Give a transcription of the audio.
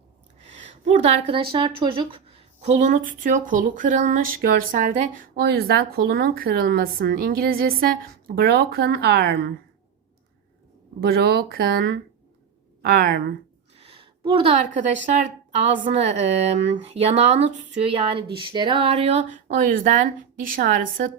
Burada arkadaşlar, çocuk kolunu tutuyor. Kolu kırılmış görselde. O yüzden kolunun kırılmasının İngilizcesi broken arm. Broken arm. Burada arkadaşlar ağzını, yanağını tutuyor. Yani dişleri ağrıyor. O yüzden diş ağrısı.